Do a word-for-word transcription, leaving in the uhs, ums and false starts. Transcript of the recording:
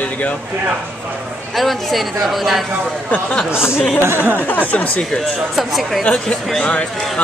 To go? I don't want to say anything about that. Some secrets. Some secret. Okay. All right.